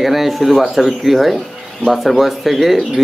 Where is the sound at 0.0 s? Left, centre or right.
Centre.